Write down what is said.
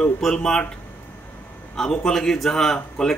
ᱩᱯᱟᱹᱞ ᱢᱟᱴ ᱟᱵᱚ ᱠᱚ ᱞᱟᱹᱜᱤᱫ ᱡᱟᱦᱟᱸ ᱠᱚᱞᱮᱠ